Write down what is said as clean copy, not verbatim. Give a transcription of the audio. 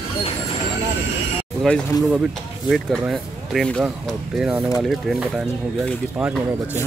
तो गाइस हम लोग अभी वेट कर रहे हैं ट्रेन का, और ट्रेन आने वाली है। ट्रेन का टाइमिंग हो गया क्योंकि 5 मिनट बचे हैं।